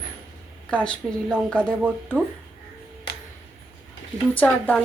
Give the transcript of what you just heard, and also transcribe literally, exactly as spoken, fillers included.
কাশ্মীরি লঙ্কা দেবো একটু, দু চার দানা।